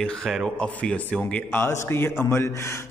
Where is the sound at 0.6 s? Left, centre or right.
Centre.